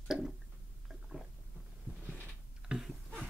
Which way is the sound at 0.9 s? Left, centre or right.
Centre.